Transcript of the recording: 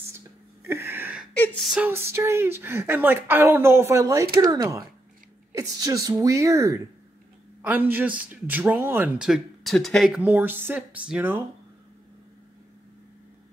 It's so strange. And like, I don't know if I like it or not. It's just weird. I'm just drawn to take more sips, you know?